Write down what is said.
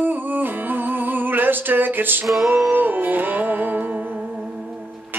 Let's take it slow.